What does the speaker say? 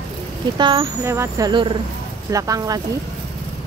Kita lewat jalur belakang lagi.